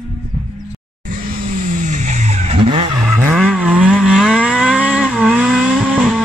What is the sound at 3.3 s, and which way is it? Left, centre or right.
Vehicle, centre.